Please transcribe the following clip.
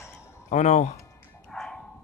Oh no.